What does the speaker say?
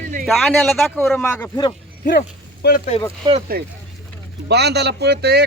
त्या आण्याला दाखव रे माग, फिरव फिरव. पळतय बघ, पळतय, बांधाला पळतय.